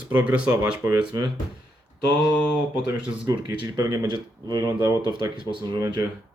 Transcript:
Sprogresować, powiedzmy, to potem jeszcze z górki, czyli pewnie będzie wyglądało to w taki sposób, że będzie.